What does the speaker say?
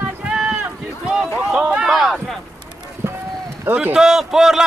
Il faut combattre. Ok. Luttons pour la.